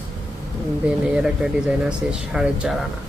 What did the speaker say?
দেন এর একটা ডিজাইন আছে 4.5 আনা।